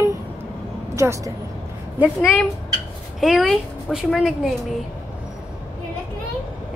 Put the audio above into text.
Justin. Nickname? Haley, what should my nickname be? Your nickname?